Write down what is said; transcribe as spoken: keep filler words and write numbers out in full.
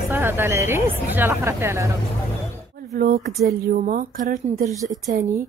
هذا العريس، الجهة الأخرى فيها العروس. ال vlog ديال اليوم قررت ندير الجزء الثاني.